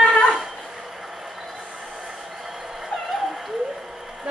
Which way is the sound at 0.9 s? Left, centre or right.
Centre.